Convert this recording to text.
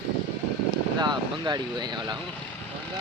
બંગાળી હોય અહીંયા ઓલા હું.